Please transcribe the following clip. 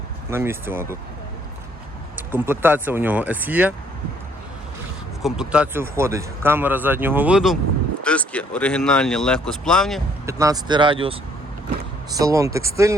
На місці вона тут. Комплектація у нього SE. В комплектацію входить камера заднього виду, диски оригінальні, легкосплавні, 15 радіус, салон текстильний.